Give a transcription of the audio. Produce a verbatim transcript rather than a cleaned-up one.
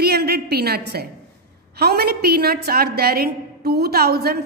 Three hundred peanuts है। How many peanuts are there in two thousand?